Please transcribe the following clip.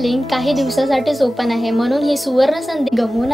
Link काही दिवसासाठीच open आहे, म्हणून ही सुवर्ण संधी गमवू.